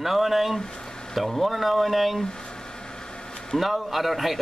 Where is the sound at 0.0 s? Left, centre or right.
Centre.